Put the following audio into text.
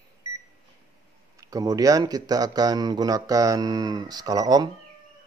Kemudian kita akan gunakan skala ohm.